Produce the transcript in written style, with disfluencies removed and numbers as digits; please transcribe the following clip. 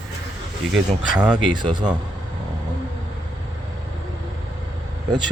이게 좀 강하게 있어서 벤치.